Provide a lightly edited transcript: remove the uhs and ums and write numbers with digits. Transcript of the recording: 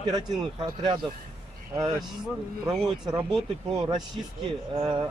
Оперативных отрядов проводятся работы по расчистке.